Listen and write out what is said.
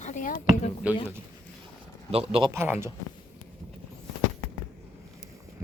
팔이야? 내가 응, 여기 여기. 너가 팔 앉아.